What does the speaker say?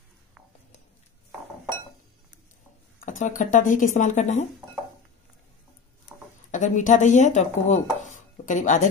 और थोड़ा खट्टा दही का इस्तेमाल करना है। अगर मीठा दही है तो आपको वो करीब आधे।